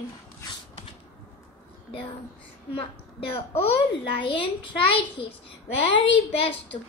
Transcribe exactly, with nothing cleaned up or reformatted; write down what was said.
The, the old lion tried his very best to